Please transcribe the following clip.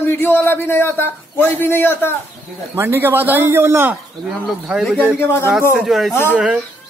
Media वाला भी नहीं आता, कोई भी नहीं आता। मंडी के बाद आएंगे बोलना। अभी हम लोग 2:30 बजे रात से जो है ऐसे जो है।